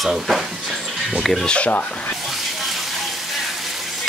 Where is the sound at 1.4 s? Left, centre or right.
Left.